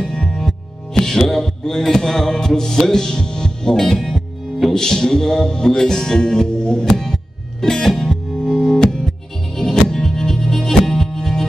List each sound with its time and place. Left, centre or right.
0.0 s music: centre
4.1 s music: centre
4.7 s music: centre
9.5 s music: centre